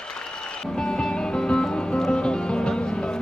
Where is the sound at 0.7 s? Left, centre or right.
Left.